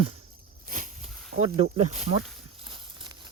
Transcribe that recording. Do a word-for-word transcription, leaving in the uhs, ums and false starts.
โคตรดุเลยมด